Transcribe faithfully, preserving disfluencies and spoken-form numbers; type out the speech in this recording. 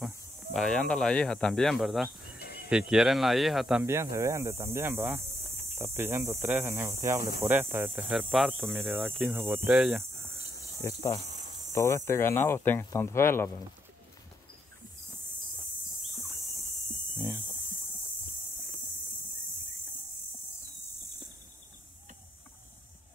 Ahí anda la hija también, ¿verdad? Si quieren la hija también se vende también, ¿va? Está pidiendo trece negociable por esta de tercer parto. Mire, da quince botellas. Esta, todo este ganado está en estanzuela, ¿verdad? Miren.